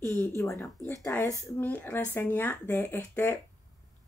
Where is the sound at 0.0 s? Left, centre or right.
Left.